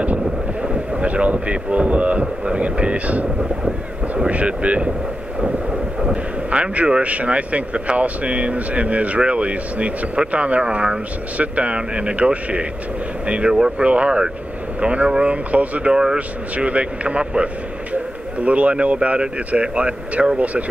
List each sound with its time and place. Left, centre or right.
0.0 s speech: right
15.9 s speech: centre
16.2 s speech: right